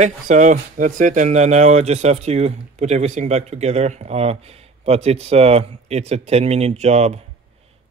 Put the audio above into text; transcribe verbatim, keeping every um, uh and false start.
Okay, so that's it, and uh, now I just have to put everything back together. Uh, but it's, uh, it's a ten minute job.